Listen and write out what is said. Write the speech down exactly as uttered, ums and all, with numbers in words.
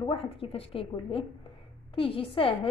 واحد كيفاش كيقول ليه، كيجي ساهل.